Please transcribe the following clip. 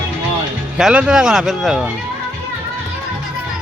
ফেলাতে থাকো না, ফেলতে থাকো।